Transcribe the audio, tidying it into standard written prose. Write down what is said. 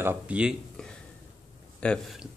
À pied F.